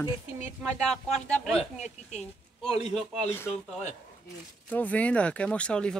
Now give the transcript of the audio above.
Crescimento, mas dá quase da branquinha que tem. Oliva pra ali, então tá, olha. Tô vendo, ó. Quer mostrar a oliva?